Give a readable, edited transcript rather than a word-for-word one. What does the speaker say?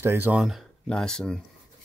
Stays on nice and